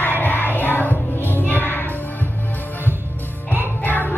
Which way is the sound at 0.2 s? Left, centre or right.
Left.